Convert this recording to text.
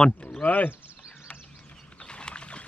Alright.